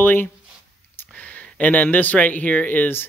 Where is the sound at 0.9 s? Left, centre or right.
Left.